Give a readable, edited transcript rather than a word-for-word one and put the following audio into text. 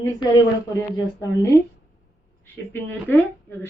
Single sari కూడా courier చేస్తామండి. Shipping అయితే.